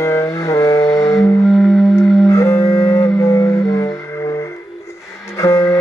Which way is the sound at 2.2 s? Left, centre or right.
Left.